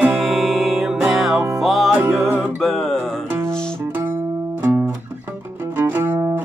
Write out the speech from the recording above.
And fire burns.